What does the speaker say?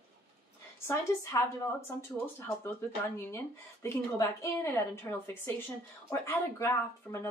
Scientists have developed some tools to help those with nonunion. They can go back in and add internal fixation or add a graft from another.